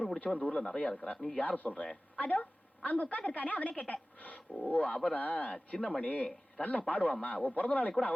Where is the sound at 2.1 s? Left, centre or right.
Left.